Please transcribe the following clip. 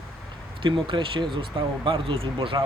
W tym okresie zostało bardzo zubożałe.